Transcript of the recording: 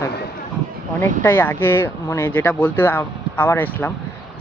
থাকবে। অনেকটাই আগে মানে যেটা বলতে আবার আসলাম।